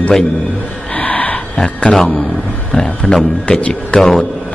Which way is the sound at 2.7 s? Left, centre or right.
Left.